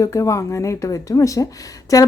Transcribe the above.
ഒക്കെ വാങ്ങാനായിട്ട് പറ്റും. പക്ഷേ ചില